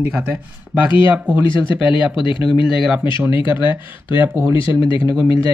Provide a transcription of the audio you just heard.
दिखाता है। बाकी ये आपको होली सेल से पहले ही आपको देखने को मिल जाएगा, अगर आप में शो नहीं कर रहा है तो ये आपको होली सेल में देखने को मिल जाएगा।